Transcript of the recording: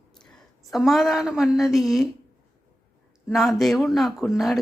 సమాధానం అన్నది నా దేవుడు నాకున్నాడు.